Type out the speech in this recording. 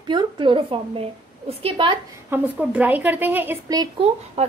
Pure chloroform में। उसके बाद हम उसको ड्राई करते हैं इस प्लेट को और।